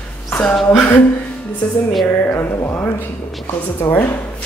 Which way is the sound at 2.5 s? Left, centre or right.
Left.